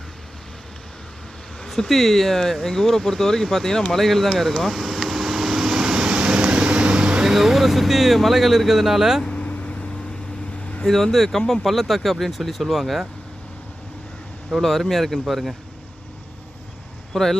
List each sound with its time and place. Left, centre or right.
1.6 s speech: centre
4.6 s vehicle: centre
7.3 s speech: centre
9.3 s vehicle: left
10.8 s speech: centre
14.5 s speech: centre
17.1 s speech: centre